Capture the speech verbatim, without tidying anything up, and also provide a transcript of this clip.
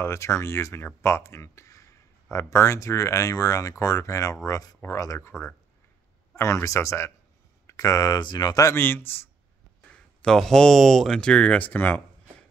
The term you use when you're buffing. If I burn through anywhere on the quarter panel, roof, or other quarter, I'm gonna be so sad. Because you know what that means. The whole interior has to come out.